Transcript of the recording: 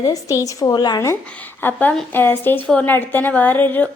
Stage 4-ലാണ്. അപ്പം stage 4-ന് അടുത്ത് തന്നെ വേറൊരു